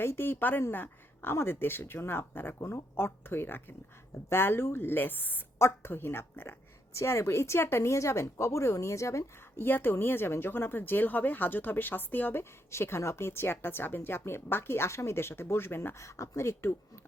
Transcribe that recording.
গাইতেই পারেন না। আমাদের দেশের জন্য আপনারা কোনো অর্থই রাখেন না, ভ্যালুলেস, অর্থহীন আপনারা। চেয়ারে এই চেয়ারটা নিয়ে যাবেন, কবরেও নিয়ে যাবেন, ইয়াতেও নিয়ে যাবেন। যখন আপনার জেল হবে, হাজত হবে, শাস্তি হবে, সেখানেও আপনি চেয়ারটা চাবেন যে আপনি বাকি আসামিদের সাথে বসবেন না, আপনার একটু